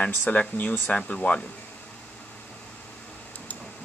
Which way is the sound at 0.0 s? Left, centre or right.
Left.